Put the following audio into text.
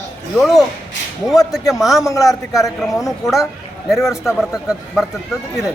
7:30ಕ್ಕೆ ಮಹಾಮಂಗಳಾರತಿ ಕಾರ್ಯಕ್ರಮವನ್ನು ಕೂಡ ನೆರವೇರಿಸ್ತಾ ಬರ್ತಕ್ಕಂಥದ್ದು ಇದೆ.